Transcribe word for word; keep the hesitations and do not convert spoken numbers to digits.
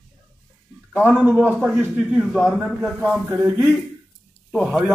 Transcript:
कानून व्यवस्था की स्थिति सुधारने का काम करेगी तो हरियाणा।